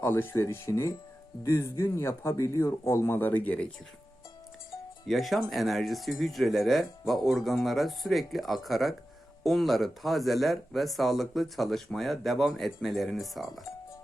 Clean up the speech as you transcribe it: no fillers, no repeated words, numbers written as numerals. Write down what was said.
Alışverişini düzgün yapabiliyor olmaları gerekir. Yaşam enerjisi hücrelere ve organlara sürekli akarak onları tazeler ve sağlıklı çalışmaya devam etmelerini sağlar.